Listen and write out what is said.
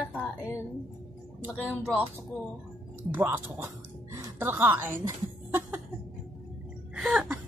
Kain. Laki ng braso ko. Braso. Tara kain.